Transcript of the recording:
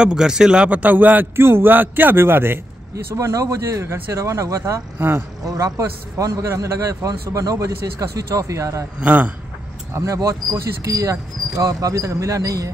अब घर से लापता हुआ, क्यों हुआ, क्या विवाद है? ये सुबह 9 बजे घर से रवाना हुआ था। हाँ। और वापस फ़ोन वगैरह हमने लगाया, फ़ोन सुबह 9 बजे से इसका स्विच ऑफ ही आ रहा है। हाँ। हमने बहुत कोशिश की, अभी तक मिला नहीं है।